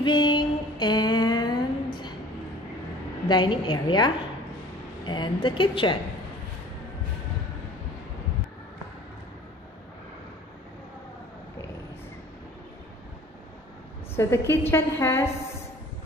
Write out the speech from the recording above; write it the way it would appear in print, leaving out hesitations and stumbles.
Living and dining area and the kitchen. Okay. So the kitchen has